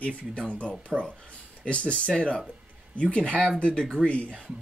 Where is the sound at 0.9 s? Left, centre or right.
Centre.